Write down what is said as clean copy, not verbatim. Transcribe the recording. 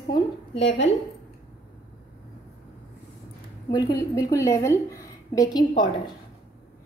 Spoon level, बिल्कुल बिल्कुल level baking powder.